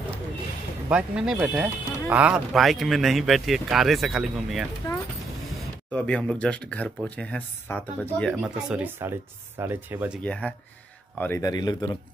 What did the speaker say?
Bike में नहीं बैठे हैं? हाँ बाइक में नहीं बैठी है, कारे से खाली घूमी है। तो अभी हम लोग जस्ट घर पहुंचे हैं, 7 बज गया, मतलब सॉरी 6:30 बज गया है। और इधर ये लोग दोनों।